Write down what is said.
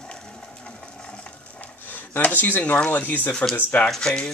And I'm just using normal adhesive for this back page.